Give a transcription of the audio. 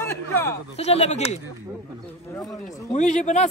څه چل دی پکې؟ پوهېږي په ناست.